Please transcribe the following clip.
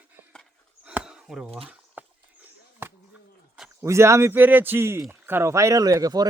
ওরে বাবা, ওই যে আমি পেরেছি, কারো ভাইরাল হয়ে পরে।